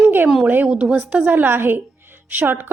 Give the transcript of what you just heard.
गेममुळे उद्ध्वस्त झालं आहे. शॉर्टकट.